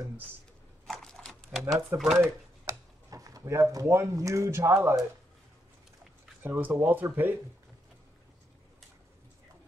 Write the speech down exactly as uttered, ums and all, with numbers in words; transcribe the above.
And that's the break. We have one huge highlight. And it was the Walter Payton.